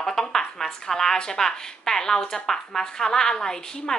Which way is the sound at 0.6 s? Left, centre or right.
Centre.